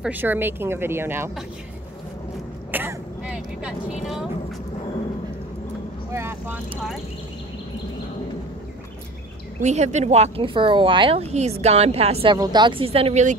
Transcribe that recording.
For sure making a video now. Okay. All right, we've got Chino. We're at Bond Park. We have been walking for a while. He's gone past several dogs. He's done a really